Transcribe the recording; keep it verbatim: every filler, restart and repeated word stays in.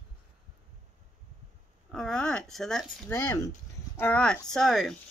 All right, so that's them. All right, so.